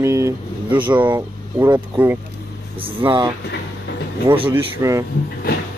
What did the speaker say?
Dużo urobku z dna włożyliśmy.